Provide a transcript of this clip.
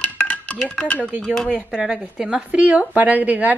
Y esto es lo que yo voy a esperar a que esté más frío para agregar.